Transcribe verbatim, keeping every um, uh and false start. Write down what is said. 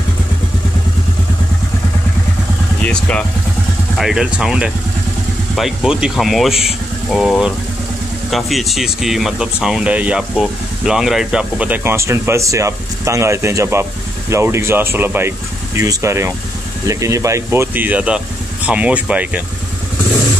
ये इसका idol sound है। बाइक बहुत ही खामोश और काफ़ी अच्छी इसकी मतलब साउंड है। ये आपको लॉन्ग राइड पे आपको पता है कांस्टेंट बस से आप तंग आते हैं जब आप लाउड एग्जॉस्ट वाला बाइक यूज़ कर रहे हो, लेकिन ये बाइक बहुत ही ज़्यादा खामोश बाइक है।